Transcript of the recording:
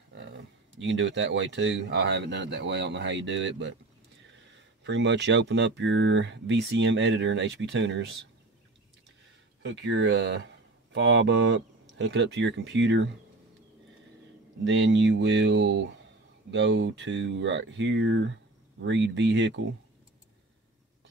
You can do it that way too. I haven't done it that way. I don't know how you do it, but pretty much you open up your VCM editor in HP Tuners, hook your fob up, hook it up to your computer. Then you will go to right here, read vehicle.